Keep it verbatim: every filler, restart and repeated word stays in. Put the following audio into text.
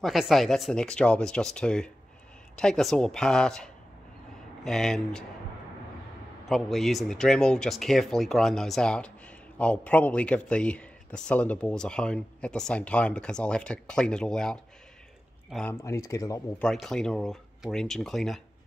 Like I say, that's the next job, is just to take this all apart and probably using the Dremel, just carefully grind those out. I'll probably give the, the cylinder bores a hone at the same time because I'll have to clean it all out. Um, I need to get a lot more brake cleaner or, or engine cleaner.